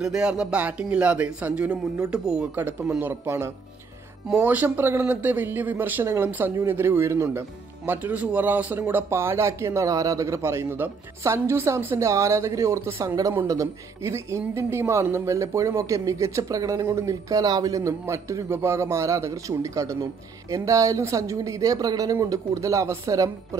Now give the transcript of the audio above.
സ്ഥിരതയാർന്ന batting ഇല്ലാതെ സഞ്ജുവിന് മുന്നോട്ട് പോവുക കടുപ്പമെന്നുറപ്പാണ്. മോശം പ്രകടനത്തെ വലിയ വിമർശനങ്ങളും സഞ്ജുവിനെതിരെ ഉയരുന്നുണ്ട്. മറ്റൊരു സുവർണാവസരം കൂടെ പാഴാക്കിയെന്നാണ് ആരാധകർ പറയുന്നത്. സഞ്ജു സാംസന്റെ ആരാധകരെ ഓർത്ത് സങ്കടമുണ്ടെന്നും ഇത് ഇന്ത്യൻ ടീമാണെന്നും വല്ലപ്പോഴുമൊക്കെ മികച്ച പ്രകടനം കൊണ്ട് നിൽക്കാനാവില്ലെന്നും മറ്റൊരു വിഭാഗം ആരാധകർ ചൂണ്ടിക്കാട്ടുന്നു. എന്തായാലും സഞ്ജുവിന്റെ ഇതേ പ്രകടനം കൊണ്ട് കൂടുതൽ അവസരം